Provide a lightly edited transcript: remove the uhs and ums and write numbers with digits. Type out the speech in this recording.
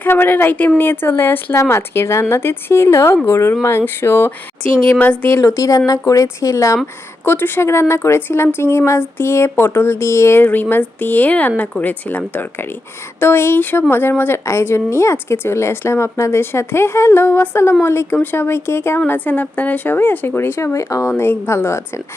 খাবারের আইটেম নিয়ে চলে আসলাম। আজকের রান্নাতে ছিল গরুর মাংস, চিংড়ি মাছ দিয়ে লতি রান্না করেছিলাম, কচু শাক রান্না করেছিলাম চিংড়ি মাছ দিয়ে, পটল দিয়ে, রুই মাছ দিয়ে রান্না করেছিলাম তরকারি। তো এই সব মজার মজার আয়োজন নিয়ে আজকে চলে আসলাম আপনাদের সাথে। হ্যালো, আসসালামু আলাইকুম সবাইকে, কেমন আছেন আপনারা সবাই? আশা করি সবাই অনেক ভালো আছেন।